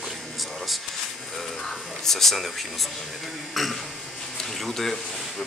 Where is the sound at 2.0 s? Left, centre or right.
Centre.